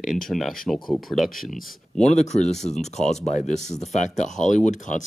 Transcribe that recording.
International co-productions. One of the criticisms caused by this is the fact that Hollywood constantly